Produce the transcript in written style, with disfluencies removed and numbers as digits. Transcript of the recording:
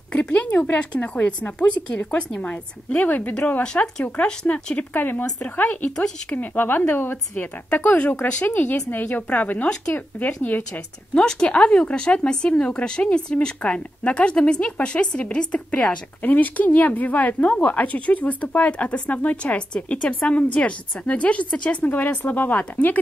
Крепление упряжки находится на пузике и легко снимается. Левое бедро лошадки украшено черепками Monster High и точечками лавандового цвета. Такое же украшение есть на ее правой ножке в верхней ее части. Ножки Ави украшают массивные украшения с ремешками. На каждом из них по 6 серебристых пряжек. Ремешки не обвивают ногу, а чуть-чуть выступают от основной части и тем самым держатся. Но держатся, честно говоря, слабовато.